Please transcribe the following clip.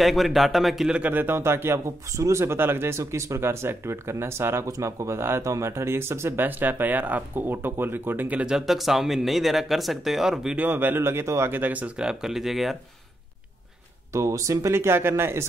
एक बार डाटा मैं क्लियर कर देता हूं ताकि आपको शुरू से पता लग जाए इसको किस प्रकार से एक्टिवेट करना है। सारा कुछ मैं आपको बता देता हूं मेथड। ये सबसे बेस्ट ऐप है यार आपको auto call recording के लिए। जब तक Xiaomi नहीं दे रहा कर सकते हो, और वीडियो में वैल्यू लगे तो आगे जाके सब्सक्राइब कर लीजिएगा यार। तो सिंपली क्या करना है, इस